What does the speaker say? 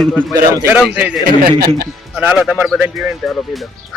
ગરમ થઈ ગરમ થઈ જાય. અને હાલો, તમારે બધાને પીવે ને તો હાલો પી લો.